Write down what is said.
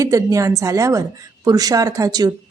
ज्ञान झाल्यावर पुरुषार्थाची.